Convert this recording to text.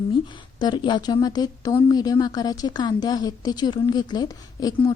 मी. तर याच्यामध्ये 2 मीडियम आकाराचे कांदे आहेत ते चिरून घेतलेत, एक मोठा.